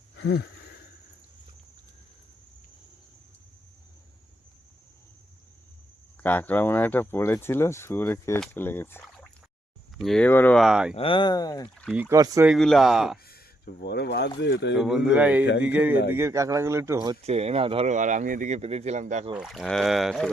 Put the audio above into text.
কাঁকড়া মনে হয় একটা পড়েছিল, শুয়োরে খেয়ে চলে গেছে। এ বড় ভাই, হ্যাঁ, কি করছো এগুলা? বড় বাজে। তো বন্ধুরা, এইদিকে এদিকের কাঁকড়াগুলো একটু হচ্ছে না, ধরো, আর আমি এদিকে পেতেছিলাম, দেখো। হ্যাঁ।